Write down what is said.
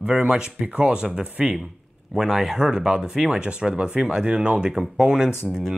Very much because of the theme. When I heard about the theme, I just read about the theme, I didn't know the components and didn't